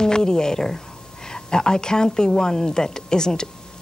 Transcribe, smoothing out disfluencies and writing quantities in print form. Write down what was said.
Mediator. I can't be one that isn't.